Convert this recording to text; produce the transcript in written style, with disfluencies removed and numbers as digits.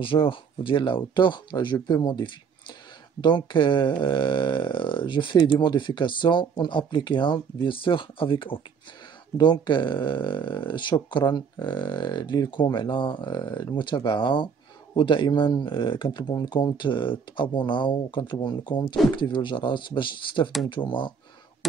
Largeur وديال la hauteur, je peux modifier. Donc je fais des modifications, on applique bien sûr avec OK. Donc شكرا لكم على المتابعة، ودائما كنطلبوا منكم تابوناو وكنطلبوا منكم تاكتيفيو الجرس باش تستافدوا نتوما.